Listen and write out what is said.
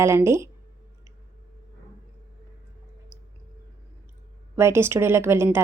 YT స్టూడియోలోకి వెళ్ళిన